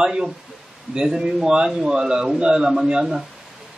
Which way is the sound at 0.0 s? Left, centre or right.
Centre.